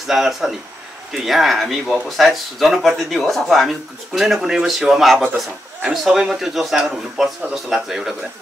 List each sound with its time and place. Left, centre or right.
0.0 s speech: centre